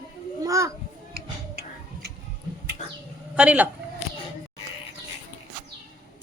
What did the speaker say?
મ. ફરી લખ.